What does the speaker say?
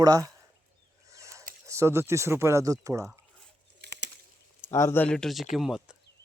पुडा 37 रुपयाला दूध पुडा, अर्धा लिटरची किंमत.